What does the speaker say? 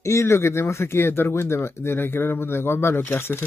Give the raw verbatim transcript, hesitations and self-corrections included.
Y lo que tenemos aquí de Darwin de, de la Increíble Mundo de Gumball, lo que hace es